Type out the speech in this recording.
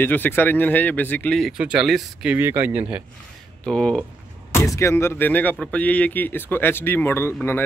ये जो 6R engine है ये बेसिकली 140 kVA का इंजन है। तो इसके अंदर देने का पर्पज़ यही है कि इसको HD model बनाना।